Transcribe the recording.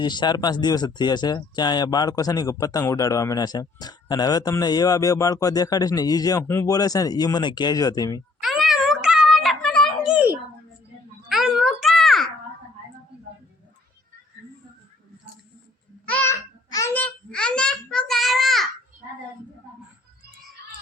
4-5 દિવસ જ થયા છે ત્યાં અહીંયા બાળકો છે ને કે પતંગ ઉડાડવા માંડ્યા છે. અને હવે તમને એવા બે બાળકો દેખાડીશ ને એ જે હું બોલે છે ને એ મને કહેજો તમે.